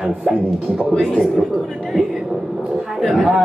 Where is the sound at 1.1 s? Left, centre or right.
Centre.